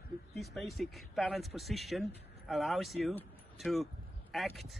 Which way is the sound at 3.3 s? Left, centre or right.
Centre.